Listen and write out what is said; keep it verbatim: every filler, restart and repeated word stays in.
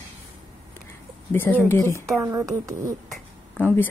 Bisa sendiri. You Just downloaded it. Kamu bisa.